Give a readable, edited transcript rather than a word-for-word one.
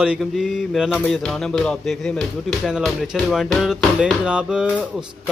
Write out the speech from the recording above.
वालेकुम जी, मेरा नाम है अदनान अहमद और आप देख रहे हैं मेरे यूट्यूब चैनल और नेचर रिवाइंडर। तो लें जनाब, उस।